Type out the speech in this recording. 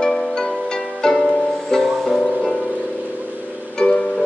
(no speech)